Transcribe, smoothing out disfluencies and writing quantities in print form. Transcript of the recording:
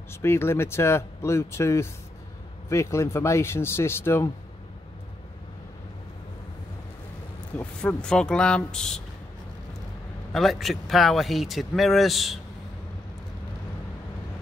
Speed limiter, Bluetooth, vehicle information system. Got front fog lamps, electric power heated mirrors.